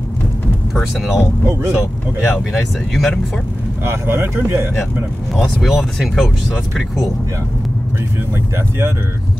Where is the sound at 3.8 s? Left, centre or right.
Right.